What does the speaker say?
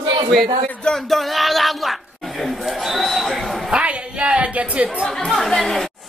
Wait, wait. Done, done. Ah, yeah, I get it.